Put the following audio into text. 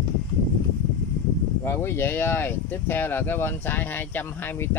Rồi quý vị ơi, tiếp theo là cái bonsai 228.